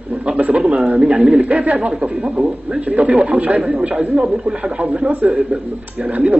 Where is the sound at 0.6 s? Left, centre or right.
Right.